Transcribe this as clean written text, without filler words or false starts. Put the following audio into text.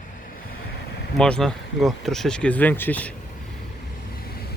Można go troszeczkę zwiększyć.